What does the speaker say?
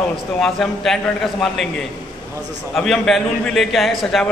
तो वहाँ से हम टेंट वेंट का सामान लेंगे। अभी हम बैलून भी लेके आए हैं, सजावट।